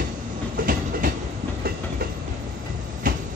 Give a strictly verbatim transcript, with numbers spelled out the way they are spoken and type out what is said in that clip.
(no speech)